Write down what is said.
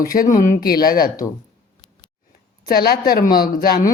औषध म्हणून केला जातो. चला तर मग जाणून.